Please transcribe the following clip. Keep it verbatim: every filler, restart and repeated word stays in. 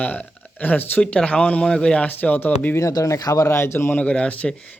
Sweater হাওয়ান মনে করে আসছে, অথবা বিভিন্ন ধরনের খাবারের আয়োজন মনে করে আসছে।